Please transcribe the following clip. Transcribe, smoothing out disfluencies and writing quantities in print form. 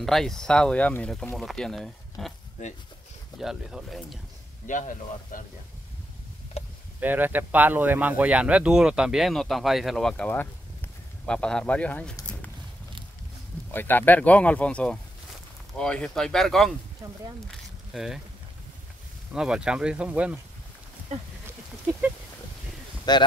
Enraizado ya, mire cómo lo tiene. Sí. Ya lo hizo leña. Ya se lo va a hartar ya. Pero este palo de mango ya no es duro también, no tan fácil se lo va a acabar. Va a pasar varios años. Hoy está vergón, Alfonso. Hoy estoy vergón. Chambreando. Sí. No, para el chambre son buenos.